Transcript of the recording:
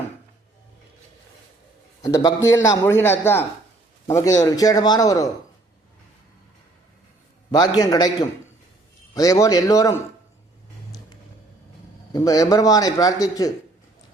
அந்த பக்தியில் நாம் மூழ்கினால்தான் நமக்கு இது ஒரு விசேஷமான ஒரு பாக்கியம் கிடைக்கும். அதேபோல் எல்லோரும் எம்பெருமானை பிரார்த்தித்து.